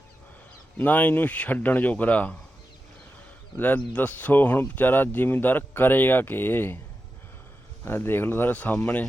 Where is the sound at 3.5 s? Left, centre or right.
Centre.